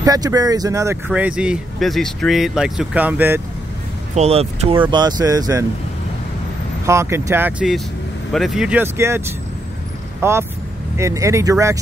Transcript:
Phetchaburi is another crazy busy street like Sukhumvit, full of tour buses and honking taxis. But if you just get off in any direction,